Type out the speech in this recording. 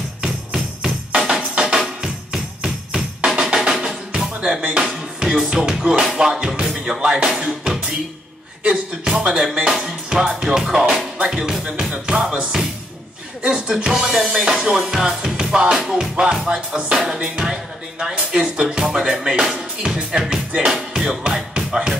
It's the drummer that makes you feel so good while you're living your life to the beat. It's the drummer that makes you drive your car like you're living in the driver's seat. It's the drummer that makes your 9 to 5 go by like a Saturday night. It's the drummer that makes each and every day feel like a heaven.